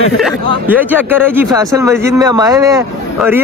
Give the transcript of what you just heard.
ये चेक करें जी, फैसल मस्जिद में हम आए हुए हैं और ये।